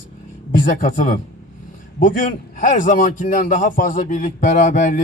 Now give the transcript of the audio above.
Bize katılın. Bugün her zamankinden daha fazla birlik beraberliği.